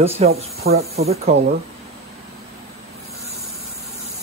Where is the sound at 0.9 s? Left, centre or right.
Right.